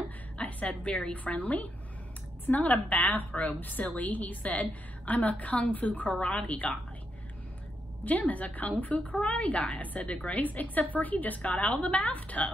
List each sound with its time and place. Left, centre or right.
0.4 s a woman's voice: left
6.0 s a woman's voice: left
8.0 s a woman's voice: left
11.6 s a woman's voice: left
12.0 s a woman's voice: left